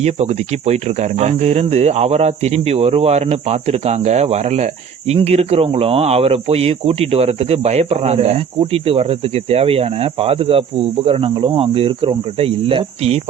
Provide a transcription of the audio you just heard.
பகுதிக்கு போயிட்டு இருக்காருங்க. அங்க இருந்து அவரா திரும்பி வருவாருன்னு பார்த்துருக்காங்க, வரல. இங்க இருக்கிறவங்களும் அவரை போய் கூட்டிட்டு வர்றதுக்கு பயப்படுறாங்க. கூட்டிட்டு வர்றதுக்கு தேவையான பாதுகாப்பு உபகரணங்களும் அங்க இருக்கிறவங்க கிட்ட இல்ல. 100